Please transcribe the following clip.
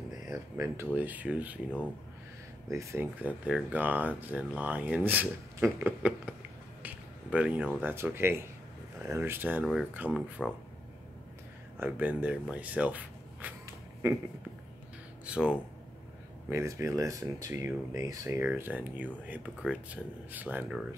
They have mental issues, you know. They think that they're gods and lions. But, you know, that's okay. I understand where you're coming from. I've been there myself. So, may this be a lesson to you naysayers and you hypocrites and slanderers.